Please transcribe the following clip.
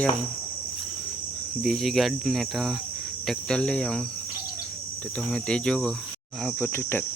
આવું બીજી ગાડીને તો ટ્રેક્ટર લઈ આવું, તો તમે તે જોવો. આ બધું ટ્રેક્ટર.